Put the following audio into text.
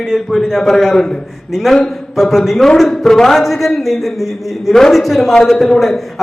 മീഡിയയിൽ പോയിട്ട് ഞാൻ പറയാറുണ്ട്, നിങ്ങളോട് പ്രവാചകൻ നിരോധിച്ച ഒരു മാർഗത്തിലൂടെ.